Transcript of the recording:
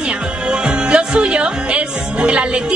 Lo suyo es el atletismo.